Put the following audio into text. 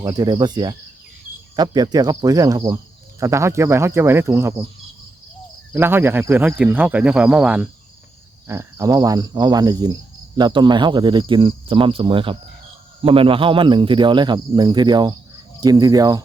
ก็จะได้บ่เสีย กับเปรียบเทียบกับปุ๋ยเฮือนครับผมถ้าเขาเก็บไว้เขาเก็บไว้ในถุงครับผม เวลาเขาอยากให้เพื่อนเขากินเขาก็ยังค่อยเอามาหว่าน เอามาหว่านให้กิน แล้วต้นไม้เขาก็จะได้กินสม่ำเสมอครับ บ่แม่นว่าเฮามาหนึ่งทีเดียวเลยครับหนึ่งทีเดียว กินทีเดียว